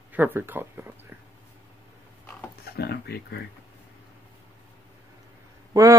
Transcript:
Sorry for call you out there. It's not okay, Craig. Well,